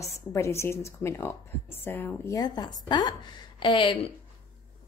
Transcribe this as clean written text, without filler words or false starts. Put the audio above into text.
Wedding season's coming up. So yeah, that's that.